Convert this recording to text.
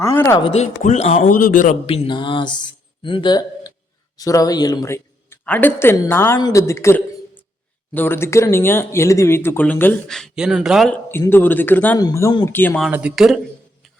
ஆறாவது குல் அஊது பிரப்பின் நாஸ், இந்த சூறாவை 7 முறை. அடுத்து 4 திக்ர். இந்த ஒரு திக்கரை நீங்கள் எழுதி வைத்துக் கொள்ளுங்கள். ஏனென்றால் இந்த ஒரு திக்ர் தான் மிகவும் முக்கியமான திக்ர்.